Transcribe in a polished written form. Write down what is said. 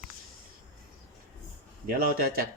เดี๋ยวเราจะจัด